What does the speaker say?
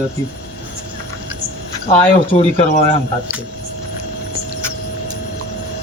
હતી. આયો ચોરી કરવા આમ ખાત છે.